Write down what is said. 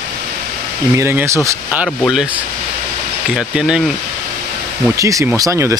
Y miren esos árboles que ya tienen muchísimos años de